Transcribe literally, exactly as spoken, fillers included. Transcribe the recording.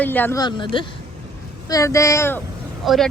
ഇല്ലാന്ന് പറഞ്ഞത്. വെറുതെ ഒരു.